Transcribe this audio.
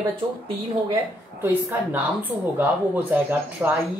बच्चों, 3 हो गए, तो इसका नाम जो होगा वो हो जाएगा ट्राई।